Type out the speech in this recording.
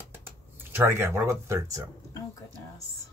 Try it again. What about the third sip? Oh, goodness.